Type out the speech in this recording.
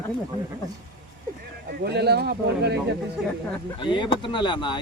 ఏపిస్తున్నాలే అన్న.